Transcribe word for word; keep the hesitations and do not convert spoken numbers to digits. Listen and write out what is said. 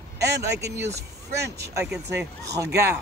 And I can use French. I can say regarde.